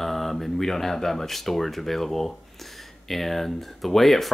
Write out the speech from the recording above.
And we don't have that much storage available. And the way it